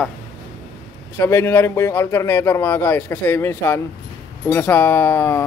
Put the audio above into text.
Sabihin nyo na rin po yung alternator mga guys, kasi minsan kung nasa